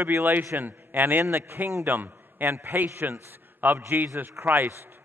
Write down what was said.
Tribulation and in the kingdom and patience of Jesus Christ.